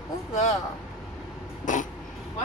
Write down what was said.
What's up?